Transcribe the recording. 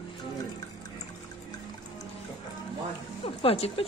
Ну, хватит.